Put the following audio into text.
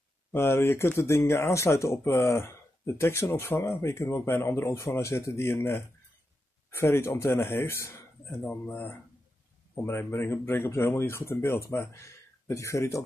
Maar je kunt het ding aansluiten op de Tecsun ontvanger. Maar je kunt hem ook bij een andere ontvanger zetten die een ferrite antenne heeft. En dan breng ik hem zo helemaal niet goed in beeld. Maar met die ferrite